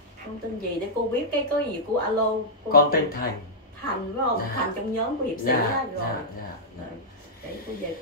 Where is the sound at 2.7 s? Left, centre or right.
Left.